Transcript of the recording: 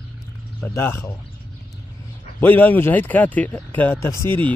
بەداخەوە. بۆ ئیمامی مجاهید کاتێ کە تەفسیری.